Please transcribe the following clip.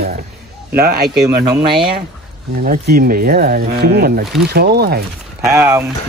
Đó ai kêu mình không né. Nói chim mỉa là chúng mình là trúng số thầy. Phải không?